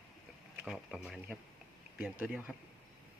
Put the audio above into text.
ก็ประมาณนี้ครับ เปลี่ยนตัวเดียวครับ